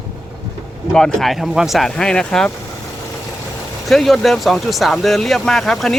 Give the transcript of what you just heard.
ก่อนขายทำความสะอาดให้นะครับ เครื่องยนต์เดิม 2.3 เดินเรียบมากครับคันนี้